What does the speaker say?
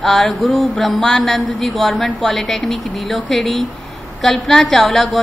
और Guru Brahmanand ji government polytechnic Nilokheri, Kalpana Chawla